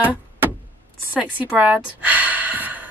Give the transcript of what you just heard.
Sexy Brad.